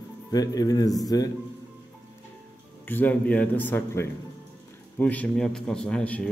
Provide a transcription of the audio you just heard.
ve evinizde güzel bir yerde saklayın. Bu işlemi yaptıktan sonra her şey